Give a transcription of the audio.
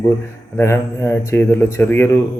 അദ്ദേഹം ചെയ്തുള്ള ചെറിയൊരു.